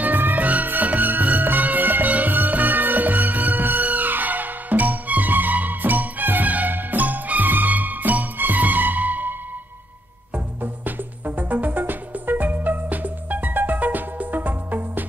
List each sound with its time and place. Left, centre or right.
0.0 s music: right
10.3 s music: right